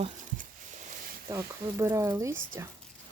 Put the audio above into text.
Так, вибираю листя.